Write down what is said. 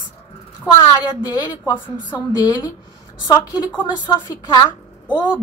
Com a área dele, com a função dele, só que ele começou a ficar